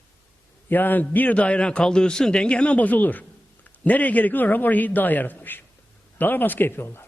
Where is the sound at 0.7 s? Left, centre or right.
Left.